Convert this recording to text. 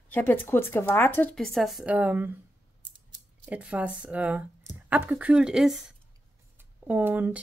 Ich habe jetzt kurz gewartet, bis das etwas abgekühlt ist. Und